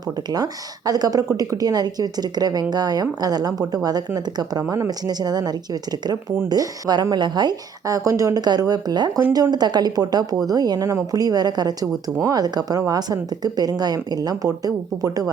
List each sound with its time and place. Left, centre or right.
0.3 s a woman's voice: right